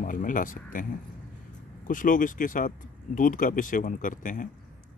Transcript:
में ला सकते हैं। कुछ लोग इसके साथ दूध का भी सेवन करते हैं।